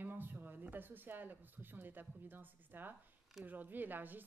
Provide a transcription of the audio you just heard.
Sur l'état social, la construction de l'État-providence, etc., qui aujourd'hui élargit.